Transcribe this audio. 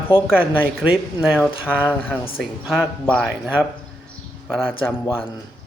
พบกันในคลิปแนวทางฮั่งเส็งภาคบ่ายนะครับ ประจำวัน